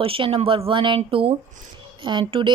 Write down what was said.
Question number 1 and 2, and today.